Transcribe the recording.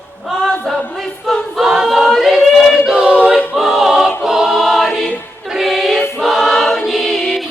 А за блиском зорі йдуть покорі три славні.